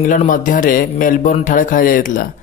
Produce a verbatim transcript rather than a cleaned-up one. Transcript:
England ମଧ୍ୟରେ ମେଲବୋର୍ଣ୍ଣଠାରେ ଖେଳାଯାଇଥିଲା।